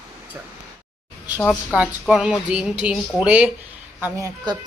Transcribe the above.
সব কাজকর্ম gym team করে আমি এক কাপ।